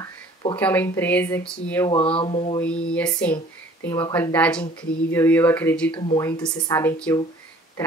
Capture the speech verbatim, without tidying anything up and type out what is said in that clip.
Porque é uma empresa que eu amo e, assim, tem uma qualidade incrível e eu acredito muito. Vocês sabem que eu